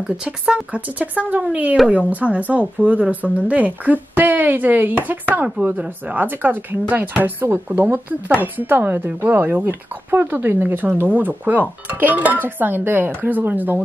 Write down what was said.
그 책상, 같이 책상 정리해요 영상에서 보여드렸었는데 그때 이제 이 책상을 보여드렸어요. 아직까지 굉장히 잘 쓰고 있고 너무 튼튼하고 진짜 마음에 들고요. 여기 이렇게 컵홀더도 있는 게 저는 너무 좋고요. 게임방 책상인데 그래서 그런지 너무